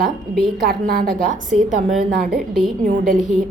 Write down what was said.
B Karnataka, C Tamil Nadu, D New Delhi.